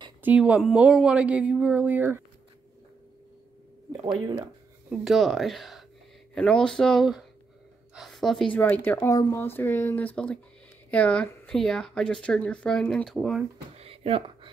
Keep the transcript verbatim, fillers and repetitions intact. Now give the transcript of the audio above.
Do you want more what I gave you earlier? No, I do not. Good. And also, Fluffy's right. There are monsters in this building. Yeah, yeah, I just turned your friend into one. You know,